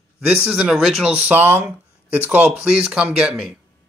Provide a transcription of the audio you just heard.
This is an original song. It's called Please Come Get Me.